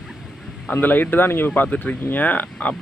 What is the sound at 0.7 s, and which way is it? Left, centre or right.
Speech, left.